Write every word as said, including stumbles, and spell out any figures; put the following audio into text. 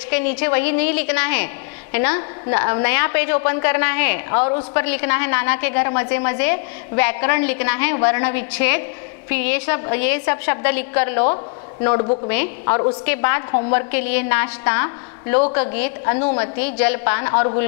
के नीचे वही नहीं लिखना है, है ना, नया पेज ओपन करना है और उस पर लिखना है नाना के घर मज़े मज़े, व्याकरण लिखना है, वर्ण विच्छेद, फिर ये सब ये सब शब्द लिख कर लो नोटबुक में। और उसके बाद होमवर्क के लिए नाश्ता, लोकगीत, अनुमति, जलपान और गुल।